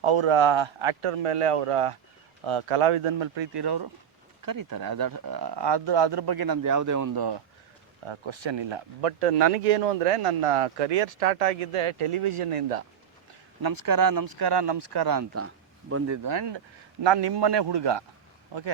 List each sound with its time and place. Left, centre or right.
0.0 s speech: right
8.0 s speech: right
13.6 s speech: right
16.2 s speech: right